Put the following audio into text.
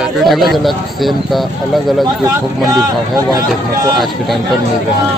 अलग अलग सेम का अलग अलग जो थोक मंडी भाव है वह देखने को आज के टाइम पर मिल रहा है।